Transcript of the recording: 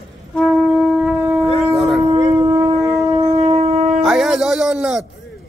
ଆଜ୍ଞା, ଜୟ ଜଗନ୍ନାଥ।